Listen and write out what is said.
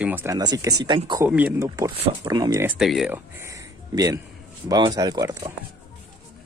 Mostrando, así que si están comiendo, por favor no miren este video. Bien, vamos al cuarto.